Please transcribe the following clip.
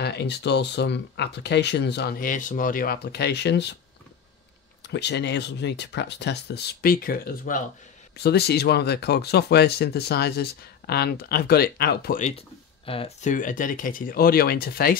Install some applications on here, some audio applications, which enables me to perhaps test the speaker as well. So this is one of the Korg software synthesizers, and I've got it outputted through a dedicated audio interface.